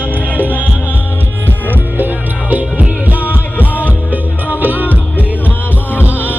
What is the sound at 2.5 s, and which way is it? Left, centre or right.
Music, right.